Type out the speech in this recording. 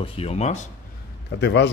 Ξενοδοχείο μας. Κατεβάζουμε.